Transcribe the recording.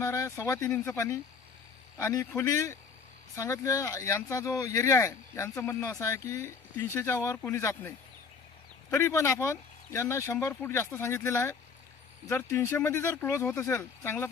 आहे 3.25 इंच पाणी आणि खोली सांगितले. यांचा जो एरिया आहे, यांचं म्हणणं असं आहे की 300च्या वर कोणी जात नाही, तरी पण आपण यांना 100 फूट जास्त सांगितलेलं आहे. जर 300मध्ये जर क्लोज होत असेल चांगलं.